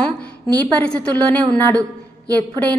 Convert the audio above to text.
నీ పరిస్థితుల్లోనే ఉన్నాడు. ఎప్పుడైనా.